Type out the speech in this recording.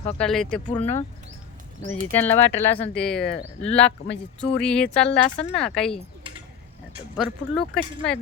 ठोकायला ते पूर्ण, म्हणजे त्यांना वाटायला असेल ते लाख म्हणजे चोरी हे चाललं असेल ना काही. आता भरपूर लोक कसेच माहीत.